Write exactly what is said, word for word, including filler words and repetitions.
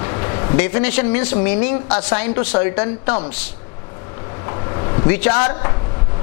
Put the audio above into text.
Definition means meaning assigned to certain terms which are.